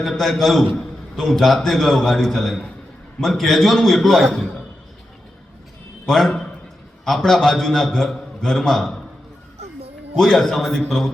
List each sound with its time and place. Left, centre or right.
0.0 s a man's voice: centre
6.1 s a man's voice: centre
10.2 s a man's voice: centre